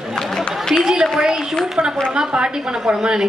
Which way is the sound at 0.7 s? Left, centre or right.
Centre.